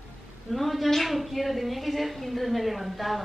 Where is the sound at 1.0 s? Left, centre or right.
Centre.